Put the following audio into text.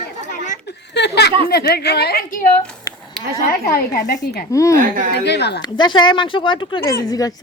দেশে মাংস কয় টুকরা খাইছে জিজ্ঞাসা।